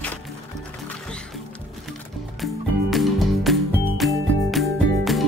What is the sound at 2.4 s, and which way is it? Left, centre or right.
Music, centre.